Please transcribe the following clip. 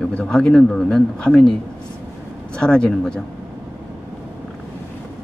여기서 확인을 누르면 화면이 사라지는 거죠.